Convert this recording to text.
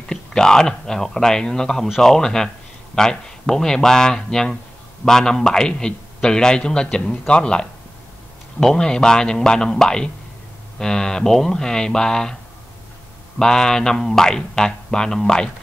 Kích cỡ nè, đây, hoặc ở đây nó có thông số nè ha. Đấy, 423 nhân 357, thì từ đây chúng ta chỉnh cái code lại 423 nhân 357, 423 357, đây 357.